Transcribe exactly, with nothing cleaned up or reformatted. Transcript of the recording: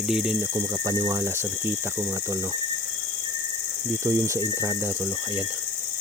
Hindi din ako makapaniwala sa nakita ko, mga tol, no. Dito yun sa entrada, tol, no? Ayan.